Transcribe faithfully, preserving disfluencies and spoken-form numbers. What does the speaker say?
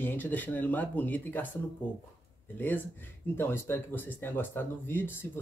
Ambiente, deixando ele mais bonito e gastando pouco, beleza? Então, eu espero que vocês tenham gostado do vídeo. Se